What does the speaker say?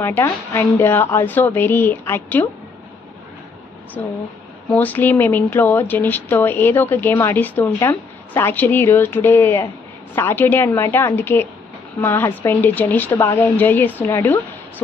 అనమాట. And also very active. So mostly మేము ఇంట్లో జనీష్తో ఏదో ఒక గేమ్ ఆడిస్తూ ఉంటాం. సో యాక్చువల్లీ ఈరోజు టుడే సాటర్డే అనమాట, అందుకే మా హస్బెండ్ జనీష్తో బాగా ఎంజాయ్ చేస్తున్నాడు. సో.